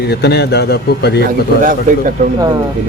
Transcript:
ఇతనే దాదాపు 15 16 కట్టలు.